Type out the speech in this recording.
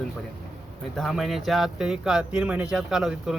जूनपर्यंत, म्हणजे 10 महिन्याच्या आत त्यांनी 3 महिन्याच्या आत कालावधीत करून.